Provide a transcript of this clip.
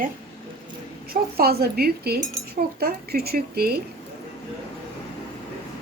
Çok fazla büyük değil, çok da küçük değil.